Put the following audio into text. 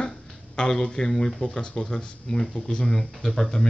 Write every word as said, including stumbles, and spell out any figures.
Algo que muy pocas cosas, muy pocos departamentos.